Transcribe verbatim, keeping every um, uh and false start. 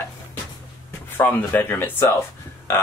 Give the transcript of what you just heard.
From the bedroom itself.